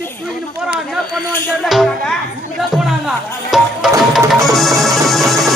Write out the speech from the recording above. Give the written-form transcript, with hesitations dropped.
தூக்கின்னு போறான். என்ன பண்ணுவான்னு தெரியல. இப்படிதான் போனாங்க.